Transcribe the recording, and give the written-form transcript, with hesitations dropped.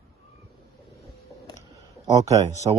Okay, so